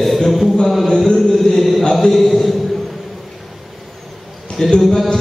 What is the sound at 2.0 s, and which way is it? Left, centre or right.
Speech, centre.